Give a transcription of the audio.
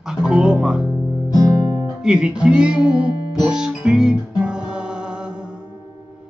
Ακόμα η δική μου πως χτυπά.